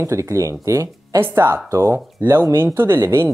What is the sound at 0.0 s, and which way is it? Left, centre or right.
Speech, right.